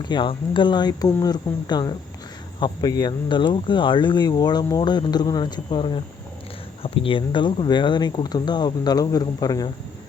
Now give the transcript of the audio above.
அங்கலாய்ப்பும் இருக்கும்ட்டாங்க. அப்போ எந்த அளவுக்கு அழுகை ஓலமோடு இருந்திருக்கும்னு நினச்சி பாருங்கள். அப்போ எந்த அளவுக்கு வேதனை கொடுத்துருந்தா அந்த அளவுக்கு இருக்கும் பாருங்கள்.